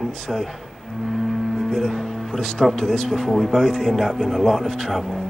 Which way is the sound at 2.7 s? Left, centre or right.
Centre.